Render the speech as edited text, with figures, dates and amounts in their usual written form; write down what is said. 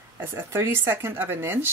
As a 32nd of an inch.